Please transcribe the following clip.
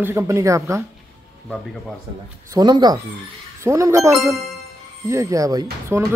कौन सी कंपनी का है आपका? भाभी का पार्सल है। सोनम का? सोनम का पार्सल? ये क्या है भाई? सोनम तो।